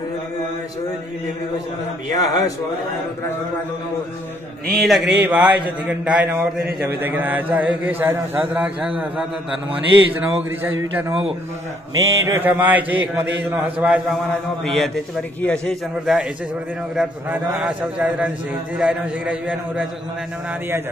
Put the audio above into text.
नीलग्रीवाय च दिगण्ठाय नमो वर्धने च विदगिनाय च योगेशाय नमः सहस्राक्षाय नमः धन्वने च नमो गिरिशाय च नमो मेढुषमाय चेक्मदे च नमः हसवाय वामनाय नमो प्रियते च परिखीयसे चन्वृदा एच स्मृति नमो ग्राप्तनाय नमः आशौचाय सिद्धिराय नमः शीघ्राय नमो राज नमः नादियाय।